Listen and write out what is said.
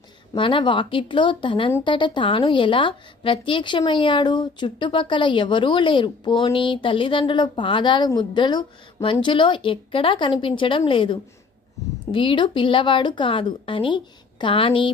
మన వాకిట్లో తనంతట తాను ఎలా ప్రత్యక్షమయ్యాడు? చుట్టుపక్కల ఎవరూ లేరు. పోనీ తల్లిదండ్రుల పాదాల ముద్రలు మంచులో ఎక్కడా కనిపించడం లేదు. వీడు పిల్లవాడు కాదు అని. కానీ.